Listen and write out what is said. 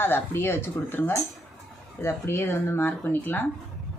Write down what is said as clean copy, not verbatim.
அதை அப்படியே வச்சு கொடுத்துருங்க. இதை அப்படியே இதை வந்து மார்க் பண்ணிக்கலாம்.